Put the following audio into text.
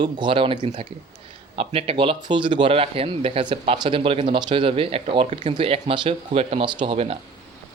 ঘরে অনেক দিন থাকে। আপনি একটা গোলাপ ফুল যদি ঘরে রাখেন, দেখা যাচ্ছে 5-6 দিন পরে কিন্তু নষ্ট হয়ে যাবে। একটা অর্কিড কিন্তু এক মাসে খুব একটা নষ্ট হবে না।